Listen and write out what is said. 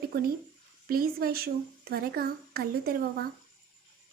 పెట్టుకుని, ప్లీజ్ వైషు, త్వరగా కళ్ళు తెరవవా?